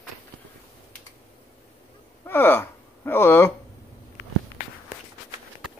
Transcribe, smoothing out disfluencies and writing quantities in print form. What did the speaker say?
Oh, hello.